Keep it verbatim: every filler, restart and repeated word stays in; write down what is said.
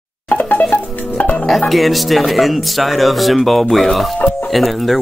Afghanistan inside of Zimbabwe, and then there.